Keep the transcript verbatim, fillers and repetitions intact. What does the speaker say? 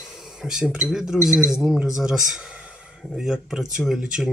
Всім привіт, друзі! Знімлю зараз, як працює лічильник.